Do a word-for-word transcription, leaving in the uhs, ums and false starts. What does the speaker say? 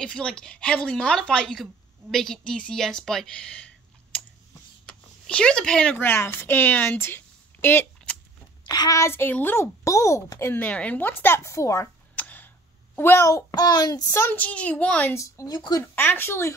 If you like heavily modify it, you could make it D C S, but here's a pantograph, and it has a little bulb in there, and what's that for? Well, on some G G ones, you could actually